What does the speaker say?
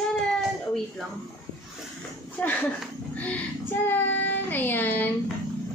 Charan! Oh, wait lang. Charan! Ayan.